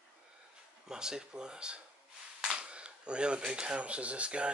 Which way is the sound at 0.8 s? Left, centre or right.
Centre.